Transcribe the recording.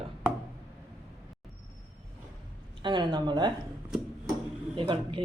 അങ്ങനെ നമ്മൾ.